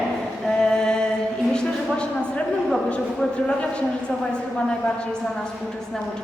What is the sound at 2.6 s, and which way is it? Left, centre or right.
A man's voice, centre.